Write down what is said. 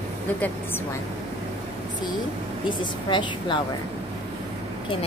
Look at this one. See? This is fresh flower. Can